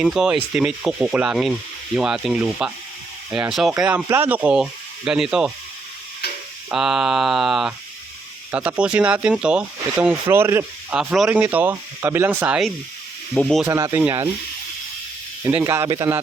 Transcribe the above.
Ko, estimate ko kukulangin yung ating lupa. Ayan. So kaya ang plano ko ganito. Tatapusin natin to, itong flooring nito, kabilang side, bubuhusan natin yan. And then kakabitan natin.